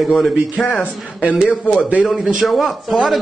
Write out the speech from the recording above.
Going to be cast, and therefore they don't even show up. Part of